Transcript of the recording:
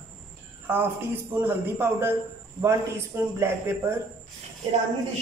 Half teaspoon हल्दी powder, 1 teaspoon black pepper. ईरानी dish.